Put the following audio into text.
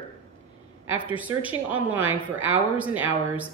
After searching online for hours and hours,